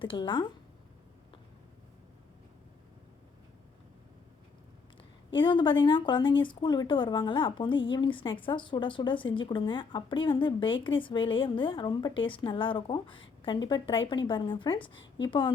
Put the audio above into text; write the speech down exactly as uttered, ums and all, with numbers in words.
எடுத்துக்கலாம். இது வந்து பார்த்திங்கன்னா குழந்தைங்க ஸ்கூல் விட்டு வருவாங்கள்ல, அப்போ வந்து ஈவினிங் ஸ்நாக்ஸாக சுட சுட செஞ்சு கொடுங்க. அப்படி வந்து பேக்கரி சுவையிலேயே வந்து ரொம்ப டேஸ்ட் நல்லாயிருக்கும். கண்டிப்பாக ட்ரை பண்ணி பாருங்கள் ஃப்ரெண்ட்ஸ். இப்போ.